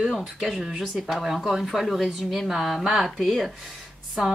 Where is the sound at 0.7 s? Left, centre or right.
Centre.